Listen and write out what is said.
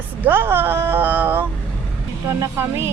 Let's go! Ito na kami.